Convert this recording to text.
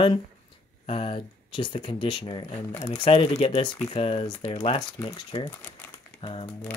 Just the conditioner. And I'm excited to get this because their last mixture